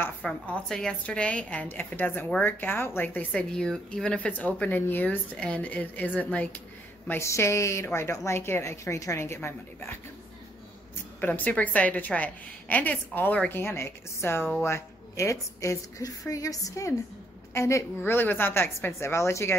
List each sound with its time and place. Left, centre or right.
0.3 s a woman's voice: centre; by 3.3 s left
3.3 s speech: centre
4.3 s a woman's voice: left
7.1 s a woman's voice: left
11.1 s a woman's voice: left
13.5 s a woman's voice: left
16.0 s a woman's voice: left
18.0 s a woman's voice: left